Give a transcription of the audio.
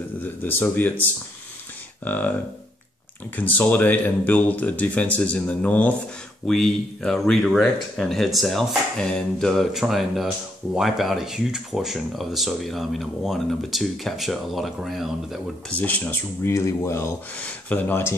The Soviets consolidate and build defenses in the north. We redirect and head south and try and wipe out a huge portion of the Soviet army, number one, and number two, capture a lot of ground that would position us really well for the